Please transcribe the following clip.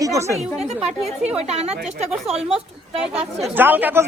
কি করছেন? ইউকেতে পাঠিয়েছি, ওইটা আনার চেষ্টা করছি, অলমোস্ট প্রায় কাজ শেষ। জাল কাগজ।